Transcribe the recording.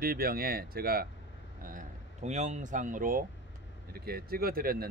유리병에 제가 동영상으로 이렇게 찍어 드렸는데.